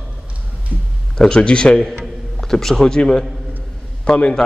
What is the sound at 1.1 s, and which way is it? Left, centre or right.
Speech, centre.